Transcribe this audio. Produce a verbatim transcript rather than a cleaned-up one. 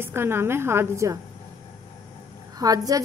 इसका नाम है हादजा। हादजा।